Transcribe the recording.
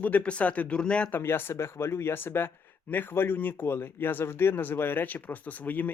Буде писати дурне, там я себе хвалю, я себе не хвалю ніколи. Я завжди називаю речі просто своїми.